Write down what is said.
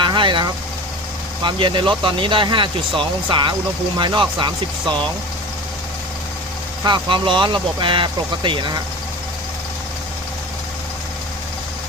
ให้นะครับ ความเย็นในรถตอนนี้ได้ 5.2 องศา อุณหภูมิภายนอก 32 ค่าความร้อนระบบแอร์ปกตินะฮะ